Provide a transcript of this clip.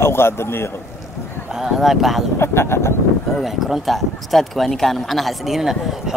U qaadaniyo. Adaa kaa xado, waa ogahay koronta ustaadka waa ninkaan macnaha isdhihinina.